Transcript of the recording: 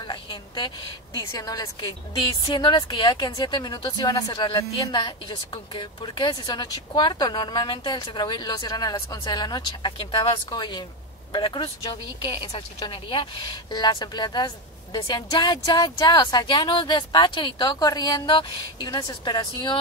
La gente diciéndoles que ya que en 7 minutos iban a cerrar la tienda. Y yo así con que, ¿por qué? Si son 8:15. Normalmente el Chedraui lo cierran a las 11 de la noche, aquí en Tabasco y en Veracruz. Yo vi que en salchichonería las empleadas decían ya, ya, ya, o sea, ya nos despachen, y todo corriendo y una desesperación.